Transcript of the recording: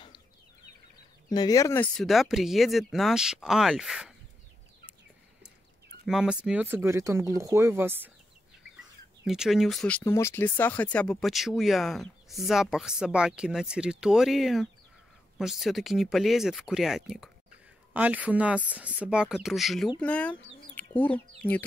Наверное, сюда приедет наш Альф. Мама смеется, говорит, он глухой у вас. Ничего не услышит. Ну, может, лиса хотя бы, почуя запах собаки на территории, может, все-таки не полезет в курятник. Альф у нас собака дружелюбная, кур не